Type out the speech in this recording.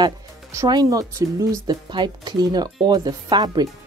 Try not to lose the pipe cleaner or the fabric.